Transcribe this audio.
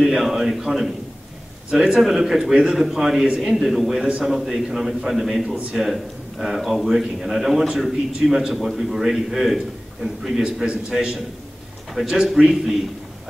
Our own economy. So let's have a look at whether the party has ended or whether some of the economic fundamentals here are working. And I don't want to repeat too much of what we've already heard in the previous presentation. But just briefly,